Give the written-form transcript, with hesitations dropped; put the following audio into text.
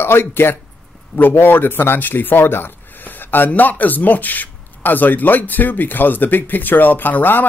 I get rewarded financially for that. And not as much as I'd like to, because the big picture, El Panorama,